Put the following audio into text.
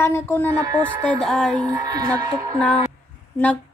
Channel ko na na-posted ay nagtuk ng.